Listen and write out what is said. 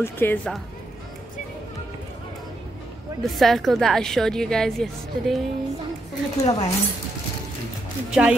Maltesa. The circle that I showed you guys yesterday. Giant.